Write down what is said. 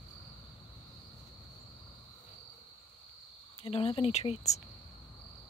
I don't have any treats.